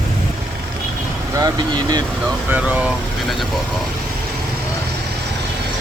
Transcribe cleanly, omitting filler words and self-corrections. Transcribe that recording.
Grabing init, no? Pero tingnan niyo po, oh.